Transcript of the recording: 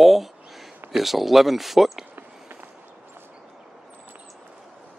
Is 11 foot.